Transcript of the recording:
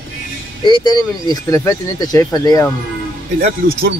إيه تاني من الاختلافات اللي انت شايفها اللي هي الأكل والشرب.